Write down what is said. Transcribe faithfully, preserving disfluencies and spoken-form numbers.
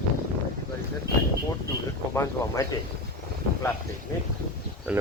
બાજુ પોટલું લટકો બાંધવા માટે પ્લાસ્ટિકની. અને.